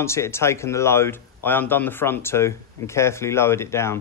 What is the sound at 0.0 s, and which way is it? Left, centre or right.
Speech, centre.